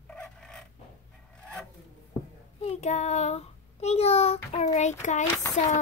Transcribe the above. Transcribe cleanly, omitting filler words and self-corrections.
There you go. There you go. Alright guys, so.